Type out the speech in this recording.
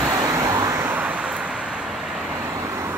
(no speech)